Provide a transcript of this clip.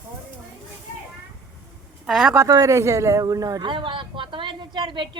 అయినా కొత్త వైర్ వేసేయలే ఉన్నవాడు. కొత్త వైర్ తెచ్చాడు పెట్టి.